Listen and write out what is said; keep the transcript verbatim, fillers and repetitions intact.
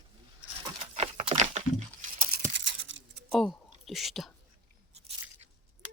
Oh, düştü.